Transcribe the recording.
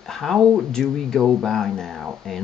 How do we go by now and